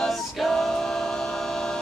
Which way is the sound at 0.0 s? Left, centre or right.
Centre.